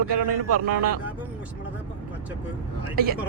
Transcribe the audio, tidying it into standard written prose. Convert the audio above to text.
ആൾക്കാരാണെങ്കിലും പറഞ്ഞാണ്.